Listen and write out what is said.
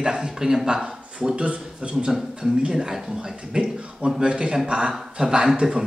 Gedacht, ich bringe ein paar Fotos aus unserem Familienalbum heute mit und möchte euch ein paar Verwandte von